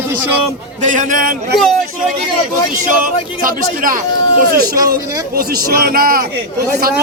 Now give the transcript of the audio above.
2500 দেখে নেন, 2500 26 কিনা, 2500, 2500 না।